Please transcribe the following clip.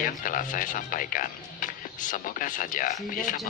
Yang telah saya sampaikan. Semoga saja bisa.